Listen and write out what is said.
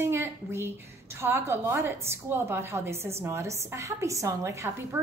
It. We talk a lot at school about how this is not a happy song like Happy Birthday.